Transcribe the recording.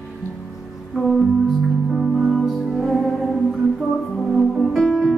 No dudes que te amado siempre, por favor.